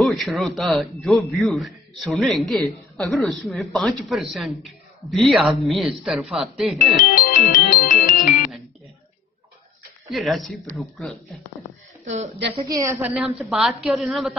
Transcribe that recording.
जो श्रोता, जो व्यूअर सुनेंगे, अगर उसमें 5% भी आदमी इस तरफ आते हैं तो ये एक अचीवमेंट है, ये रेसिप्रोकल है। तो जैसे कि सर ने हमसे बात की और इन्होंने बताया।